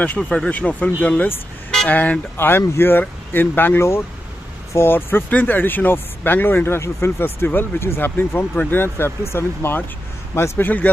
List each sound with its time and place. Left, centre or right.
0.0 s a man's voice: centre